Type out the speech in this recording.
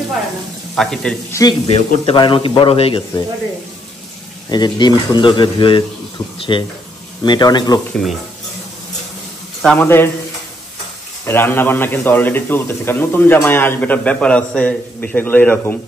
পাখিটা শিখবে, ও করতে পারে না, ও কি বড় হয়ে গেছে। এই যে ডিম সুন্দর করে ধুয়ে থুপছে, মেয়েটা অনেক লক্ষ্মী মেয়ে। তা আমাদের রান্না বান্না কিন্তু অলরেডি চলতেছে, কারণ নতুন জামাই আসবে, এটা ব্যাপার আছে, বিষয়গুলো এরকম।